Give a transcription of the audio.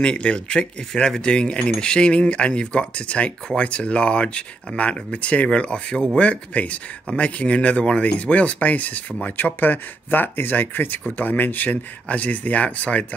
Neat little trick if you're ever doing any machining and you've got to take quite a large amount of material off your workpiece. I'm making another one of these wheel spacers for my chopper. That is a critical dimension, as is the outside.